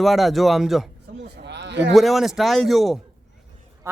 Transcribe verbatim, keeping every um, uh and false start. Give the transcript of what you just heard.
વાળા જો, આમ જો, ઊભું રહેવાની સ્ટાઇલ જોવો.